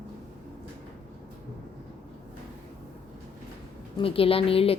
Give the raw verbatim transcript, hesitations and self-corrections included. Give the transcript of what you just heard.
మీకు ఇలా నీళ్ళు.